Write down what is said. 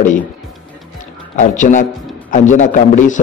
Anjana Kambadi.